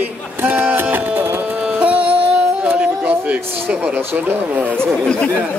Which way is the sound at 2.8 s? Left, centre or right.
Right.